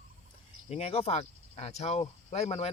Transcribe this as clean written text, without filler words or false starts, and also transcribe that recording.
ยังไงก็ฝากชาวไร่มันไว้